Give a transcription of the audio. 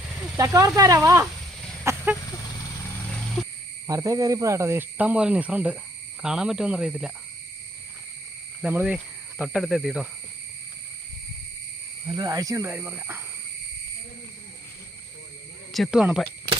ചക്ക പറിച്ചാരാ വാ. മരത്തേ കയറിയപ്പോഴാട്ടോ അത് ഇഷ്ടം പോലെ നിസറുണ്ട്, കാണാൻ പറ്റുമെന്ന് അറിയത്തില്ല. നമ്മൾ തൊട്ടടുത്തെത്തി കേട്ടോ. നല്ല ആഴ്ചയുണ്ട് കാര്യം പറഞ്ഞ. ചെത്തുവാണപ്പം.